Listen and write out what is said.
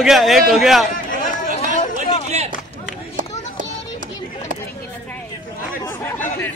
गया, एक हो गया। दोनों प्लेयर ही गेम खत्म करेंगे लग रहा है।